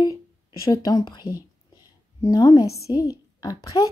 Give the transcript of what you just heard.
Je t'en prie. Non, merci. Après.